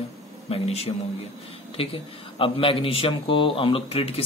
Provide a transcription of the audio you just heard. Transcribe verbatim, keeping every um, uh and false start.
Magnesium हो गया, ठीक है। अब मैग्नीशियम को हम लोग ट्रीट किस